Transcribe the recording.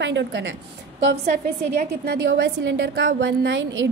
Find out करना है। Curve surface area कितना दिया हुआ है सिलेंडर का, 1980।